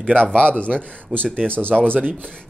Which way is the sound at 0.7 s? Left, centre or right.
Right.